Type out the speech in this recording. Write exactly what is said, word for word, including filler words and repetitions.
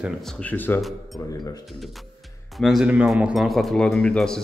Çıxış isə bura yerləşdirilib. Mənzilin məlumatlarını xatırladım bir daha sizə.